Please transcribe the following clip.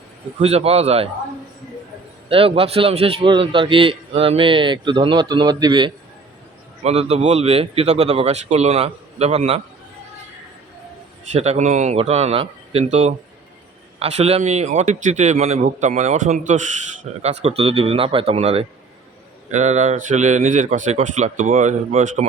খুঁজে পাওয়া যায়। যাই হোক, ভাবছিলাম শেষ পর্যন্ত আর কি মেয়ে একটু ধন্যবাদ ধন্যবাদ দিবে, অন্তত বলবে, কৃতজ্ঞতা প্রকাশ করলো না, ব্যাপার না, সেটা কোনো ঘটনা না। কিন্তু আসলে আমি অতৃপ্তিতে মানে ভুগতাম, মানে অসন্তোষ কাজ করতো যদি না পাইতাম ওনারে। এরা আসলে নিজের কাছে কষ্ট লাগতো, বয়স্ক।